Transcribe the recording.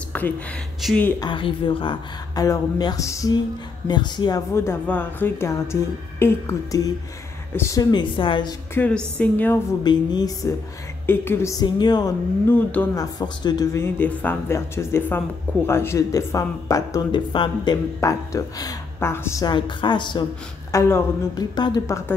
Esprit, tu y arriveras. Alors merci, merci à vous d'avoir regardé, écouté ce message. Que le Seigneur vous bénisse et que le Seigneur nous donne la force de devenir des femmes vertueuses, des femmes courageuses, des femmes battantes, des femmes d'impact par sa grâce. Alors n'oublie pas de partager.